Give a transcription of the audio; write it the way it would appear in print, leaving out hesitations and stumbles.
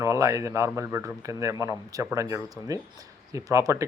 వల్ల ఇది normal bedroom కిందే మనం చెప్పడం జరుగుతుంది. ఈ ప్రాపర్టీ.